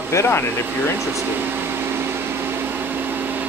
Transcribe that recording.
Bid on it if you're interested.